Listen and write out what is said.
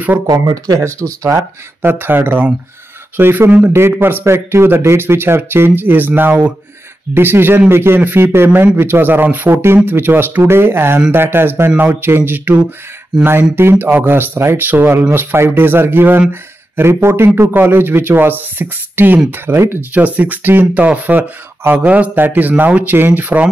Before COMEDK has to start the third round. So if from the date perspective, the dates which have changed is now decision making and fee payment, which was around 14th, which was today, and that has been now changed to 19th August, right? So almost 5 days are given. Reporting to college, which was 16th, right? Just 16th of August, that is now changed from